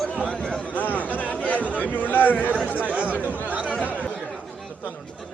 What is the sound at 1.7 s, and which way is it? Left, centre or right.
Speech, left.